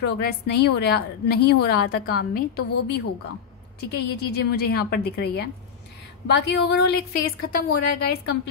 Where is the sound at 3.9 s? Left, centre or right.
Left.